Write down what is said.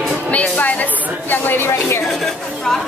Made by this young lady right here.